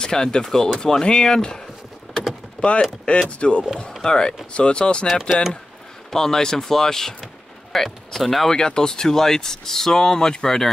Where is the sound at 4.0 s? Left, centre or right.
Centre.